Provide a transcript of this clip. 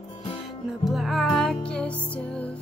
In the blackest of